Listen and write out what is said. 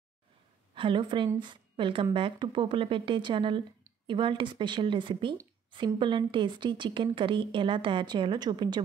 Hello friends, welcome back to పోపుల పెట్టే channel. ఇవాల్టి special recipe simple and tasty chicken curry ఎలా తయారు చేయాలో చూపించబోతున్నాను.